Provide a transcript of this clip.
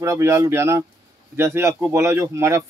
बाजार लुधियाना। जैसे आपको बोला जो हमारा।